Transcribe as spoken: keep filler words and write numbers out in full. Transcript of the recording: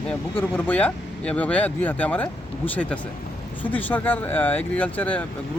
বুকের উপর বইয়া এভাবে দুই হাতে আমারে ঘুষাইতেছে। সুধীর সরকার এগ্রিকালচারে।